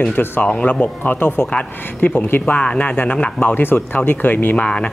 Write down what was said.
1.2 ระบบ auto focus ที่ผมคิดว่าน่าจะน้ำหนักเบาที่สุดเท่าที่เคยมีมานะ